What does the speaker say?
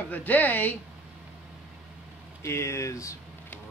Of the day is